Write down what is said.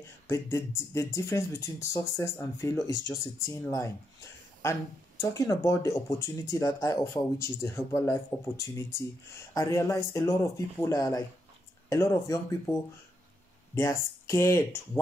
But the difference between success and failure is just a thin line. And talking about the opportunity that I offer, which is the Herbalife opportunity, I realize a lot of people are like, a lot of young people, they are scared.